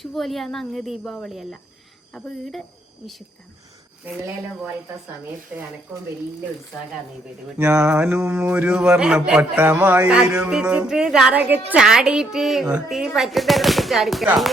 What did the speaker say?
വിഷു പോലെയാണ് അങ്ങ് ദീപാവലിയല്ല. അപ്പോൾ ഈടെ വിഷുക്കാണ്. നിങ്ങളെല്ലാം പോലത്തെ സമയത്ത് എനക്കും വലിയ ഉത്സാഹമാണ് ഈ വെടിവെട്ട്. ഞാനും ഒരു വർണ്ണപ്പട്ടമായിരുന്നു. കത്തിച്ചിട്ട് ഞാനൊക്കെ ചാടിയിട്ട് തീ പറ്റുന്നിടത്ത് ചാടിക്കാം.